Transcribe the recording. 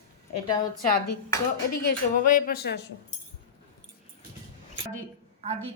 এটা হচ্ছে আদিত্য। এদিকে এসো বাবা, এ পাশে আসো। আদিত্য।